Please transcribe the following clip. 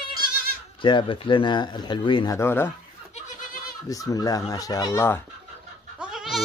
جابت لنا الحلوين هذولا، بسم الله ما شاء الله.